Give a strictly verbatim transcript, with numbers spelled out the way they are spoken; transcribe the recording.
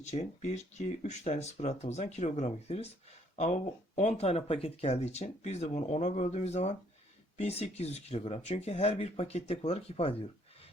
İçin bir, iki, üç tane sıfır attığımızdan kilogram getiririz. Ama bu on tane paket geldiği için biz de bunu ona böldüğümüz zaman bin sekiz yüz kilogram. Çünkü her bir paket tek olarak ifade ediyor.